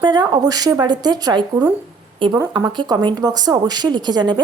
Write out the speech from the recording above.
আপনারা অবশ্যই বাড়িতে ট্রাই করুন এবং আমাকে কমেন্ট বক্সে অবশ্যই লিখে জানাবেন।